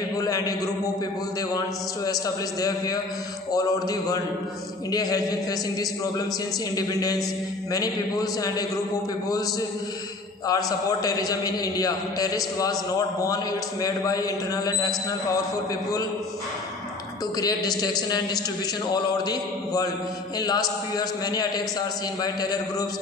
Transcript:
People and a group of people, they want to establish their fear all over the world. India has been facing this problem since independence. Many peoples and a group of peoples are support terrorism in India. Terrorist was not born, it's made by internal and external powerful people to create destruction and distribution all over the world. In last few years, many attacks are seen by terror groups.